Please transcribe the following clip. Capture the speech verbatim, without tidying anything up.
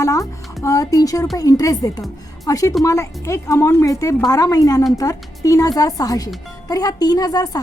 तीनशे रुपये इंटरेस्ट देतं. अशी तुम्हाला एक अमाऊंट मिळते बारा महिन्यानंतर तीन हजार सहाशे. तर ह्या तीन हजार सहा.